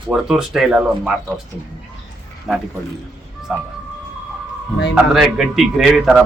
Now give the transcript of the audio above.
ವರ್ತೂರ್ ಸ್ಟೈಲಲ್ಲಿ ಒಂದು ಮಾಡಿ ತೋರಿಸ್ತೀನಿ ನಿಮಗೆ ನಾಟಿ ಕೋಳಿ ಸಾಂಬಾರು. ಅಂದರೆ ಗಟ್ಟಿ ಗ್ರೇವಿ ಥರ.